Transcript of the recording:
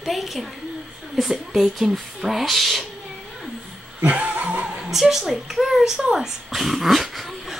Bacon. Is it bacon fresh? Seriously, come here and smell this.